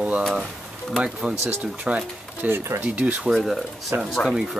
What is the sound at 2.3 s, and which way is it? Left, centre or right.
Speech, right.